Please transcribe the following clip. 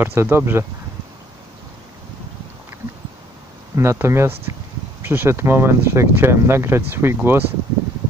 Bardzo dobrze. Natomiast przyszedł moment, że chciałem nagrać swój głos.